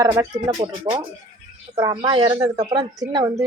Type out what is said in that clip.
மாதிரி திண்ணை போட்டிருப்போம். அப்புறம் அம்மா இறந்ததுக்கப்புறம் திண்ணை வந்து.